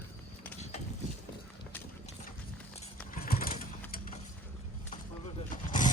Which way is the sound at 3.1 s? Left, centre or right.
Left.